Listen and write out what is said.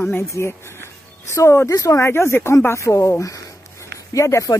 My dear. So this one I just dey come back for where they for.